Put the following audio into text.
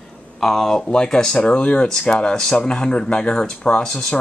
Like I said earlier, it's got a 700 megahertz processor.